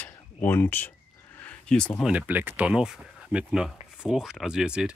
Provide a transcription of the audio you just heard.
Und hier ist nochmal eine Black Donoff mit einer Frucht. Also ihr seht,